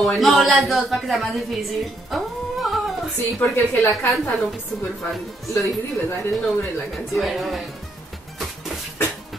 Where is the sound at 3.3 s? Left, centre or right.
Left.